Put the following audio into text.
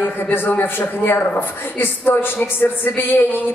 Обезумевших нервов, источник сердцебиений.